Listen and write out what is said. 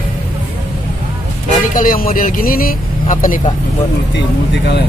Nah, ini kalau yang model gini nih apa nih Pak? Multi color.